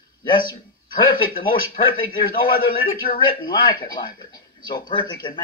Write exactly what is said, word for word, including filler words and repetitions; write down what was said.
Yes, sir. Perfect, the most perfect. There's no other literature written like it, like it. So perfect in